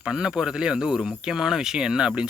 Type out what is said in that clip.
பண்ண போகிறதுலேயே வந்து ஒரு முக்கியமான விஷயம் என்ன அப்படின்னு.